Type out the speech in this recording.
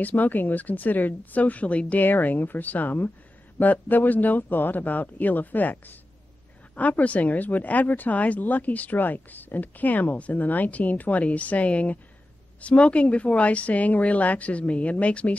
Smoking was considered socially daring for some, but there was no thought about ill effects. Opera singers would advertise Lucky Strikes and Camels in the 1920s, saying, "Smoking before I sing relaxes me and makes me